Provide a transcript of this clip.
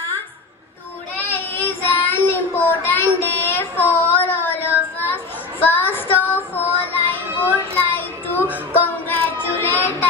Today is an important day for all of us. First of all, I would like to congratulate